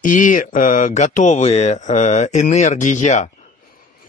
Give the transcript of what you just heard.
И готовые энергия.